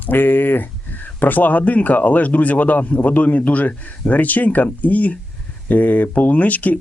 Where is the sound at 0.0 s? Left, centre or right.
Left.